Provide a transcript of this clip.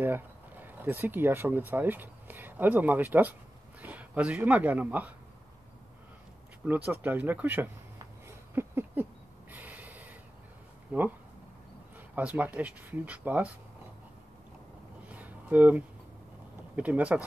Der Siki ja schon gezeigt. Also mache ich das, was ich immer gerne mache. Ich benutze das gleich in der Küche. Ja. Aber es macht echt viel Spaß, mit dem Messer zu